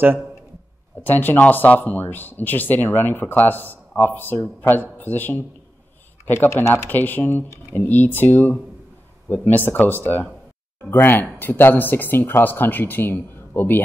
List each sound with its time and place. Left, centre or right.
1.0 s speech: left
6.9 s speech: left